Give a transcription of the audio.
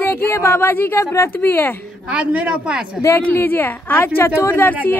देखिए बाबा जी का व्रत भी है, आज मेरा उपवास है, देख लीजिए आज चतुर्दशी।